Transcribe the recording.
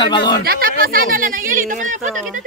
Salvador. Ya está pasando la Nayeli, toma la foto, quítate.